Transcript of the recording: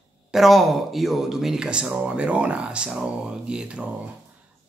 Però io domenica sarò a Verona, sarò dietro.